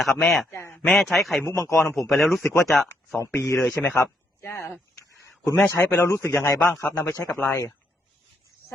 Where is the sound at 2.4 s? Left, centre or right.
Left.